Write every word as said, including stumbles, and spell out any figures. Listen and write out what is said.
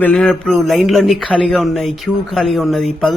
వెళ్ళినప్పుడు లైన్లన్నీ ఖాళీగా ఉన్నాయి, క్యూ ఖాళీగా ఉన్నది. పది.